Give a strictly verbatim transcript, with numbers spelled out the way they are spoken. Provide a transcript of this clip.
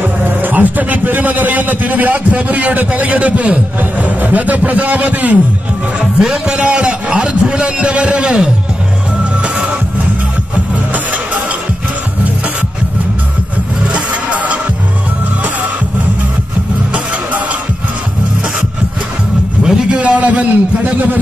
അഷ്ടമി പെരുമ നിറയുന്ന തിരുവ്യാഘ്രപുരിയുടെ തലയെടുപ്പ് ഗജപ്രജാപതി വേമ്പനാട് അർജുനന്റെ വരവ്. വരികയാണവൻ, കടന്നു.